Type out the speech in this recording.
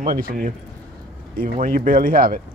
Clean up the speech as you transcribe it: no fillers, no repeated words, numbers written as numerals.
Money from you, even when you barely have it.